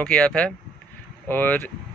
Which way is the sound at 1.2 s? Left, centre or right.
Left.